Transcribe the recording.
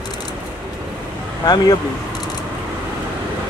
Ma'am, here please.